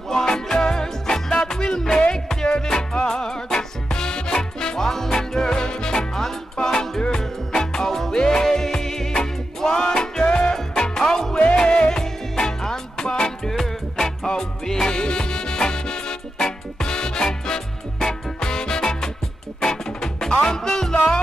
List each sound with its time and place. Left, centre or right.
0.1 s music: centre
13.5 s music: centre